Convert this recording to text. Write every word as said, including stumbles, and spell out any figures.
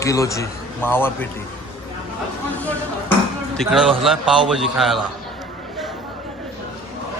किलोची मावा पेटी. तिकडे बसलाय पावभाजी खायला.